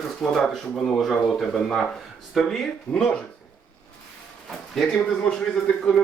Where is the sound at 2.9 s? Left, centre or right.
Centre.